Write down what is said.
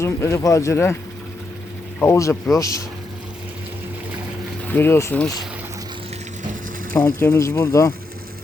Elif Hacer'e havuz yapıyoruz. Görüyorsunuz. Tankemiz burada.